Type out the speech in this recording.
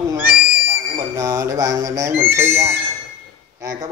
Đại bàng của mình, đại bàng đang mình phi ra. Các.